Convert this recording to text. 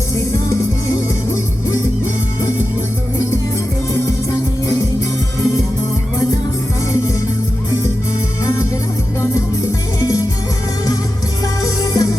ให้น้อง ให้แล้วดวงใจ อย่าบอกว่าน้องไป หากนำก็นำแต่ สาวอีสาน